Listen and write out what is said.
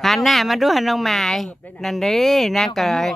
หันหน้ามาดูหันน้องหมาย นั่นเด้ นางก็เลย